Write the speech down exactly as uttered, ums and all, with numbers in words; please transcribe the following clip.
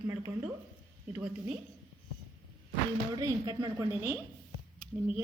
ಮಾಡಿಕೊಂಡು ಇಟ್ಕೋತೀನಿ. ಈಗ ನೋಡ್ರಿ, ಹಿಂಗೆ ಕಟ್ ಮಾಡ್ಕೊಂಡೀನಿ ನಿಮಗೆ.